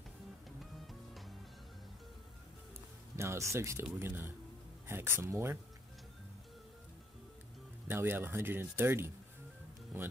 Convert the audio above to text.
Now I searched it. We're gonna hack some more. Now we have 130. We want